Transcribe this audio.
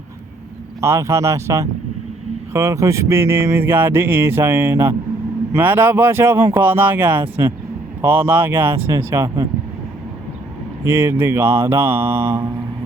Arkadaşlar, 43 binimiz geldi İsa'yla. Merhaba şefim, kolay gelsin. Kolay gelsin şefim. Girdik ara.